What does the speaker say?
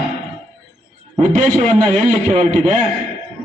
ಉದ್ದೇಶವನ್ನ ಹೇಳಲಿಕ್ಕೆ ಹೊರಟಿದೆ.